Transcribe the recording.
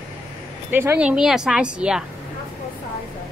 你想影邊個 size 啊？ Passport size。